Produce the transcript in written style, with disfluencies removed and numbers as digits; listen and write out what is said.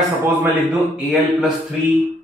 Suppose मैं लिख दूं Al+3।